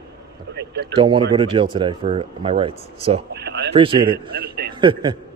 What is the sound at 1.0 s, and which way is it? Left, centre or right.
Speech, centre.